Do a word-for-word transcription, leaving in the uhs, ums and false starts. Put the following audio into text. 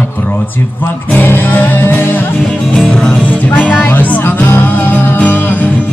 Против в огне раздевалась она.